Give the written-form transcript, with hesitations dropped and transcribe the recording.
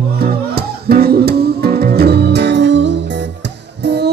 (no speech)